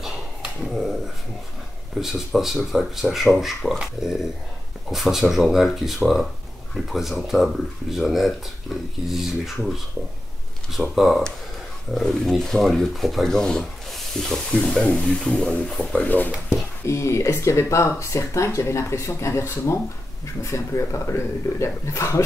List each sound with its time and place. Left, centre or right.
0.0 s dog: centre
2.0 s speech: centre
10.7 s speech: centre
16.0 s speech: left
16.8 s speech: left